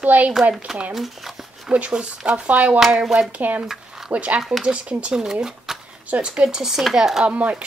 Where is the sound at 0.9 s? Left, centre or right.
Centre.